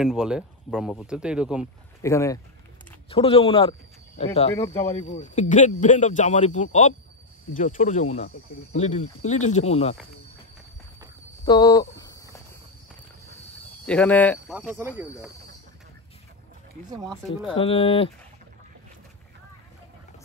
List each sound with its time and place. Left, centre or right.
0.0 s speech: centre
2.0 s speech: centre
11.4 s a sound: centre
13.8 s speech: centre
17.5 s speech: centre